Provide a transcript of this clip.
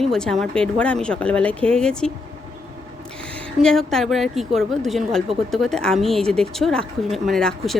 বলছে আমার পেট ভরা, আমি সকালবেলায় খেয়ে গেছি। যাই হোক, তারপরে আর কী করবো, দুজন গল্প করতে করতে আমি এই যে দেখছো রাক্ষস, মানে রাক্ষসের।